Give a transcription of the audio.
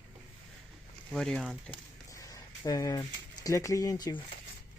Варіанти. Для клієнтів.